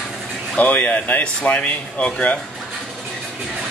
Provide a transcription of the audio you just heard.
Oh yeah, nice slimy okra.